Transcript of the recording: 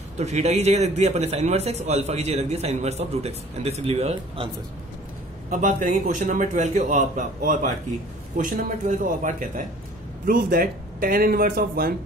तो थीटा की जगह रख दिया अपन ने sine inverse x और अल्फा की जगह रख दिया sine inverse of root x, and this will be our answer. अब बात करेंगे क्वेश्चन नंबर 12 के और पार्ट की। क्वेश्चन नंबर 12 का और पार्ट कहता है prove that tan inverse of 1।